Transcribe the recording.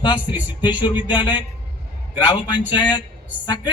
श्री सिद्धेश्वर विद्यालय, ग्रामपंचायत, सगळ्या.